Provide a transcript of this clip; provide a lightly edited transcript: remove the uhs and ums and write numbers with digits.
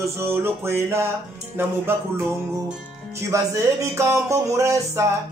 Zolo kwela na mu bakulongo. Ti bazebi kambo mu resa,